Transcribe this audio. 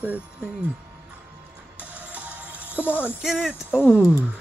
That thing. Come on, get it! Oh.